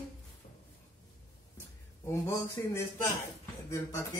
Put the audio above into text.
Unboxing del paquete.